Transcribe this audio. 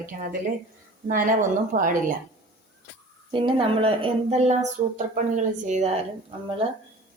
അതിൽ നനവൊന്നും പാടില്ല. പിന്നെ നമ്മൾ എന്തെല്ലാം സൂത്രപ്പണികൾ ചെയ്താലും നമ്മൾ.